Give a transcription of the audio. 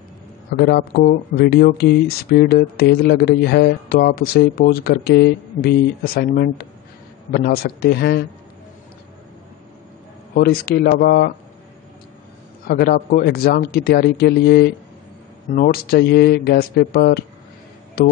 अगर आपको वीडियो की स्पीड तेज़ लग रही है तो आप उसे पॉज करके भी असाइनमेंट बना सकते हैं। और इसके अलावा अगर आपको एग्ज़ाम की तैयारी के लिए नोट्स चाहिए, गैस पेपर, तो।